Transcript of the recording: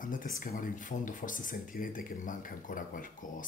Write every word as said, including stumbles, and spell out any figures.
Andate a scavare in fondo, forse sentirete che manca ancora qualcosa.